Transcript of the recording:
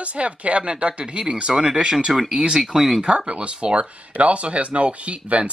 Does have cabinet ducted heating, so in addition to an easy cleaning carpetless floor, it also has no heat vents